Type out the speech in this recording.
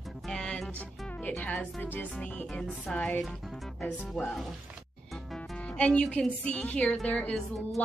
And it has the Disney inside as well. And you can see here there is